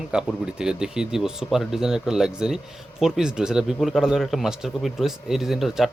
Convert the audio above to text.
কাপড় বিডি থেকে দেখিয়ে দিব সুপার ডিজাইনের একটা luxury 4 piece dress. এটা বিপুল কালারের একটা master copy dress. এই ডিজাইনটার চারটা।